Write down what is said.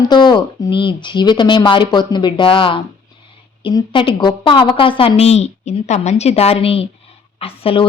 తో నీ జీవితమే మారిపోతుంది బిడ్డా. ఇంతటి గొప్ప అవకాశాన్ని, ఇంత మంచి దారిని అస్సలు.